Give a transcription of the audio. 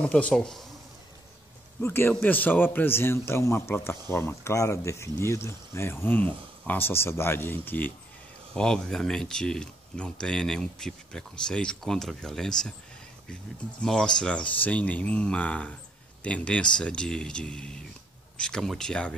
No PSOL? Porque o PSOL apresenta uma plataforma clara, definida, né, rumo a uma sociedade em que, obviamente, não tem nenhum tipo de preconceito contra a violência, mostra sem nenhuma tendência de escamotear.